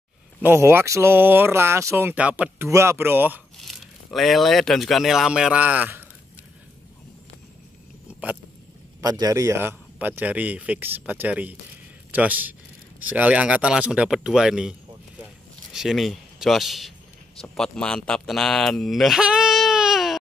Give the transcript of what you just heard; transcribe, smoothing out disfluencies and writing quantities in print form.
No hoax lur, langsung dapat dua bro. Lele dan juga nila merah. 4 jari ya, 4 jari fix, 4 jari. Jos. Sekali angkatan langsung dapat dua ini. Sini, jos. Spot mantap tenan.